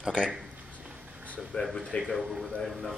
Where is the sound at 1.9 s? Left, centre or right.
Left.